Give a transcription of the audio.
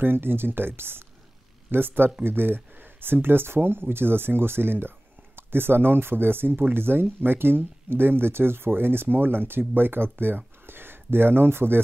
Engine types. Let's start with the simplest form, which is a single cylinder. These are known for their simple design, making them the choice for any small and cheap bike out there. They are known for their